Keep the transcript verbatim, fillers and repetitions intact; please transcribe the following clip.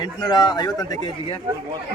ಎಂಟುನೂರ ಐವತ್ತಂತೆ ಕೆ ಜಿಗೆ.